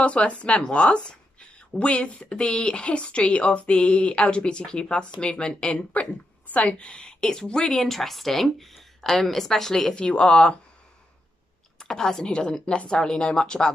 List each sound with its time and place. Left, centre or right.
0.0 s speech: left
7.9 s a woman's voice: centre
9.9 s speech: left
11.8 s speech: centre